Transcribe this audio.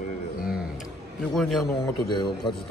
うん。でこれに後でおかず。